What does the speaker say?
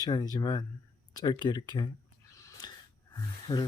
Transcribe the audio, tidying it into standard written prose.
시간이지만 짧게 이렇게.